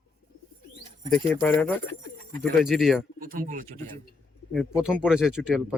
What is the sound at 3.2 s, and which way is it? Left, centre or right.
Speech, right.